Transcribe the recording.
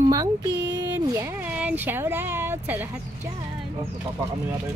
Pamangkin. Yan, shout out sa lahat dyan. Natapakan mo yata.